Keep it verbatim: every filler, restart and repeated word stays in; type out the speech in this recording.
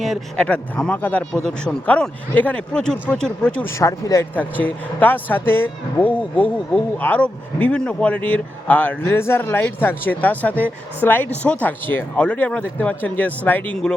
এর একটা ধামাকাদার প্রদর্শন, কারণ এখানে প্রচুর প্রচুর প্রচুর সার্ফি লাইট থাকছে, তার সাথে বহু বহু বহু আরও বিভিন্ন কোয়ালিটির আর লেজার লাইট থাকছে, তার সাথে স্লাইড শো থাকছে। অলরেডি আপনারা দেখতে পাচ্ছেন যে স্লাইডিংগুলো।